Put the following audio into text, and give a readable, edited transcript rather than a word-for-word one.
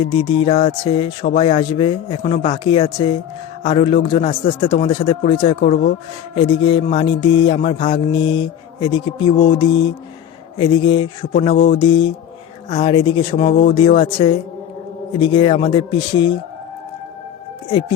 দিদিরা আছে, সবাই আসবে, এখনও বাকি আছে আরও লোকজন। আস্তে আস্তে তোমাদের সাথে পরিচয় করব। এদিকে মানিদি, আমার ভাগ্নি, এদিকে পিউ বৌদি, এদিকে সুপর্ণা বৌদি, আর এদিকে সোমা বৌদিও আছে, এদিকে আমাদের পিসি। এই।